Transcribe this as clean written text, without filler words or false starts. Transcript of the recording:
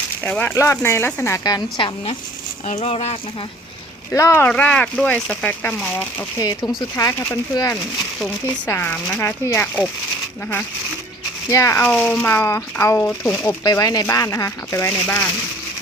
แต่ว่ารอดในลักษณะการชำนะ ล่อรากนะคะ ล่อรากด้วยสแฟกตามอสโอเค ถุงสุดท้ายค่ะเพื่อนๆถุงที่3นะคะ ที่ยาอบนะคะ ยาเอามาเอาถุงอบไปไว้ในบ้านนะคะ เอาไปไว้ในบ้าน